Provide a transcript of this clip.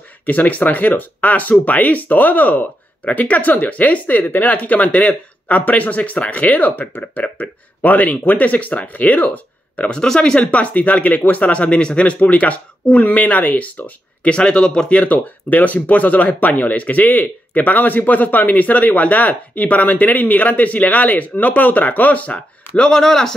Que son extranjeros. ¡A su país todo! ¿Pero qué cachondeo es este de tener aquí que mantener a presos extranjeros? O a delincuentes extranjeros. Pero vosotros sabéis el pastizal que le cuesta a las administraciones públicas un mena de estos. Que sale todo, por cierto, de los impuestos de los españoles. Que sí, que pagamos impuestos para el Ministerio de Igualdad y para mantener inmigrantes ilegales, no para otra cosa. Luego no, las